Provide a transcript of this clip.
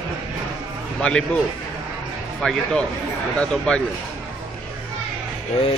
Μαλιμπού, φαγητό, μετά το μπάνιο.